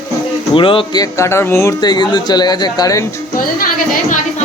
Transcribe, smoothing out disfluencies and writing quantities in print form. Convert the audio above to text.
পুরো কেক কাটার মুহূর্তেই কিন্তু চলে গেছে কারেন্ট।